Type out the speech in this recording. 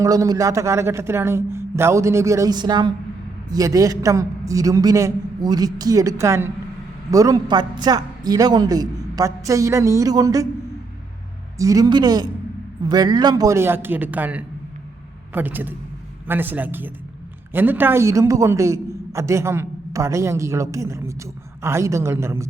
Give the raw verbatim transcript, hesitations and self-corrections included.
ങ്ങളൊന്നുമില്ലാത്ത കാലഘട്ടത്തിലാണ് ദാവൂദ് നബി അലൈഹി ഇസ്ലാം യഥേഷ്ടം ഇരുമ്പിനെ ഉരുക്കിയെടുക്കാൻ വെറും പച്ച ഇല കൊണ്ട്, പച്ച ഇല നീര് കൊണ്ട് ഇരുമ്പിനെ വെള്ളം പോലെയാക്കിയെടുക്കാൻ പഠിച്ചത്, മനസ്സിലാക്കിയത്. എന്നിട്ട് ആ ഇരുമ്പ് കൊണ്ട് അദ്ദേഹം പടയങ്കികളൊക്കെ നിർമ്മിച്ചു, ആയുധങ്ങൾ നിർമ്മിച്ചു.